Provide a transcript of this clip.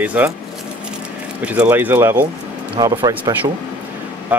Laser, which is a laser level, Harbor Freight special.